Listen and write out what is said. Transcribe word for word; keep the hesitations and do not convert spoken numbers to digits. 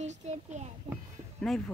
Niște piele. N-ai voie.